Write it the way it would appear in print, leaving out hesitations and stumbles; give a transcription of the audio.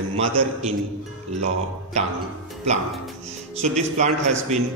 Mother-in-law tongue plant. So this plant has been